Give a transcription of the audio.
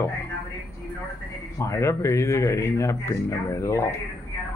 മഴ പെയ്ത് കഴിഞ്ഞാൽ പിന്നെ വെള്ളം.